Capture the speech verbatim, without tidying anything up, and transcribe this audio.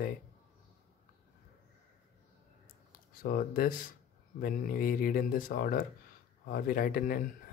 So this, when we read in this order or we write in, in.